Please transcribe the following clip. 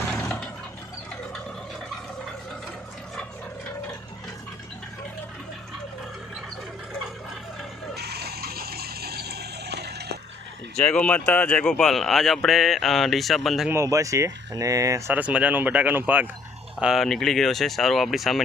જય ગૌ માતા, જય ગોપાલ. આજ આપણે ડીસા પંથકમાં ઊભા છીએ અને સરસ મજાનો બટાકાનો પાક નીકળી ગયો છે, સારો આપણી સામે.